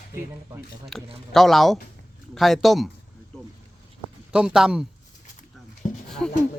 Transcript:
เทนั่นก่อนเดี๋ยวค่อยเทน้ำลง เกาเหลา ไข่ต้ม ต้มตำ อาหารหลักเล